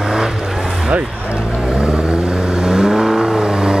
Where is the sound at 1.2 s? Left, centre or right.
Right.